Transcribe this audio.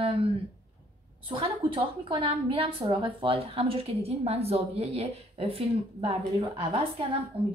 سخن کوتاه می‌کنم، می‌رم سراغ فال. همونجور که دیدین من زاویه فیلم برداری رو عوض کردم.